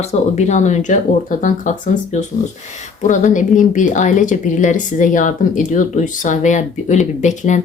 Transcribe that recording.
O bir an önce ortadan kalksın istiyorsunuz. Burada ne bileyim bir ailece birileri size yardım ediyorduysa veya öyle bir beklenti.